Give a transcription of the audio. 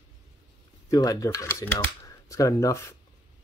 Feel that difference, you know? It's got enough.